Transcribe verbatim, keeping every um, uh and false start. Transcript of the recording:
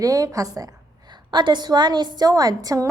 봤어요. Oh, the swan is so white. 정말.